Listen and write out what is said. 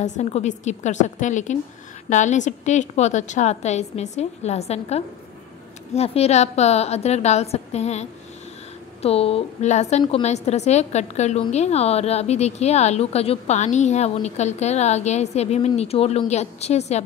लहसुन को भी स्किप कर सकते हैं, लेकिन डालने से टेस्ट बहुत अच्छा आता है इसमें से लहसुन का, या फिर आप अदरक डाल सकते हैं। तो लहसुन को मैं इस तरह से कट कर लूँगी। और अभी देखिए आलू का जो पानी है वो निकल कर आ गया है, इसे अभी मैं निचोड़ लूँगी अच्छे से। आप